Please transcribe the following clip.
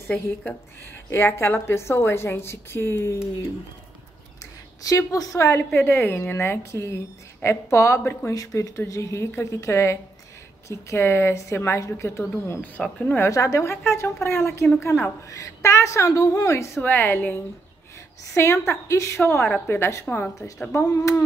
Ser rica é aquela pessoa, gente, que tipo Sueli PDN, né? Que é pobre com espírito de rica, que quer ser mais do que todo mundo. Só que não é. Eu já dei um recadinho pra ela aqui no canal. Tá achando ruim, Suelen? Senta e chora, P das quantas, tá bom?